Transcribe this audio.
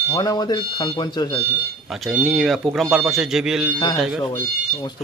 Horn আমাদের খান 50 আছে। আচ্ছা, এমনি প্রোগ্রাম পারপাসে জেবিএল টাইপের? হ্যাঁ, সব আছে, সমস্ত।